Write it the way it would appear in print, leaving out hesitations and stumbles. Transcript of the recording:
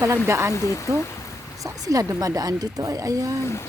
Palang daan dito. Saan sila dumadaan dito? Ay, ayan.